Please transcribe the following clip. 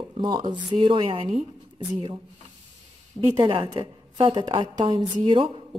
ناقص 0 يعني 0. B 3 فاتت at time 0.